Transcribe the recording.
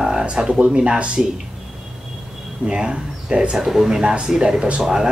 Satu kulminasi, ya, dari satu kulminasi dari persoalan.